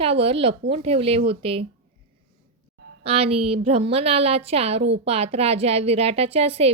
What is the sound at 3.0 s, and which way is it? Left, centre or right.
A woman's voice, right.